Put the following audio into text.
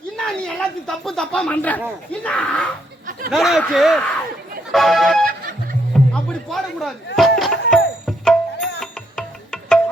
என்ன நீ எல்லாத்தையும் தப்பு தப்பா பண்ற? என்ன? என்னடா ஆச்சு? அப்படி போடக்கூடாது.